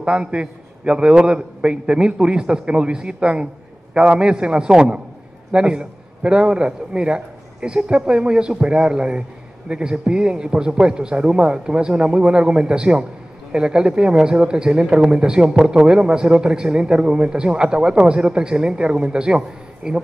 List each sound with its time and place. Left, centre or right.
0.0 s a man's voice: centre